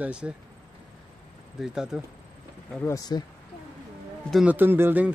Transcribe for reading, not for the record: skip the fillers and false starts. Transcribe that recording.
Jaise duita tu aru ase. Etu notun building.